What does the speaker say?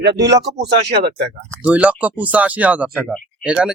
এটা 2,85,000 টাকা। 2,85,000 টাকা। এখানে।